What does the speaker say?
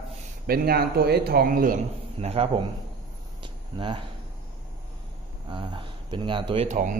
เป็นงานตัวเอสทองเหลืองนะครับผม นะ เป็นงานตัวเอสทอง